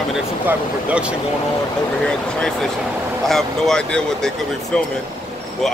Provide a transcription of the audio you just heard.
I mean, there's some type of production going on over here at the train station. I have no idea what they could be filming, but